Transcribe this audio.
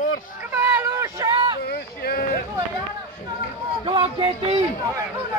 Come on, Lucia! Come on, Kitty!